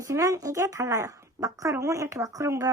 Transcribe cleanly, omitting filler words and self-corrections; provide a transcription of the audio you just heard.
보시면 이게 달라요. 마카롱은 이렇게 마카롱 모양.